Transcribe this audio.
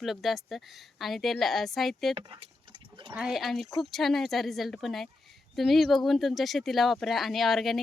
उपलब्ध असतं आणि ते साहित्य आहे आणि खूप छान ह्याचा रिझल्ट पण आहे. तुम्हीही बघून तुमच्या शेतीला वापरा आणि ऑर्गॅनिक.